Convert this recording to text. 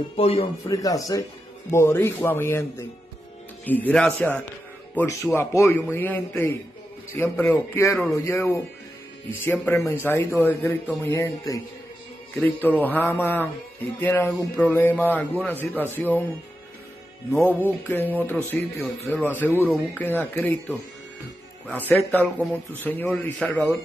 Pollo en fricasé boricua, mi gente. Y gracias por su apoyo, mi gente. Siempre los quiero, los llevo. Y siempre el mensajito de Cristo, mi gente. Cristo los ama. Si tienen algún problema, alguna situación, no busquen en otro sitio, se lo aseguro, busquen a Cristo. Acéptalo como tu Señor y Salvador.